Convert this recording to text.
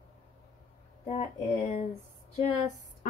That is just